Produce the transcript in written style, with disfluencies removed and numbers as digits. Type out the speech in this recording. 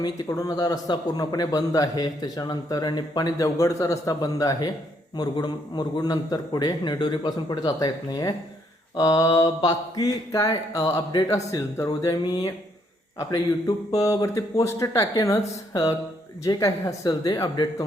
मी तिकडून आता रस्ता पूर्णपणे बंद आहे. त्याच्यानंतर निपाणी देवगडचा रस्ता बंद आहे. मुरगुडनंतर पुढे निडोरीपासून पुढे जाता येत नाही आहे. बाकी काय अपडेट असतील तर उद्या मी आपल्या यूट्यूबवरती पोस्ट टाकेनच. जे काही असेल ते अपडेट.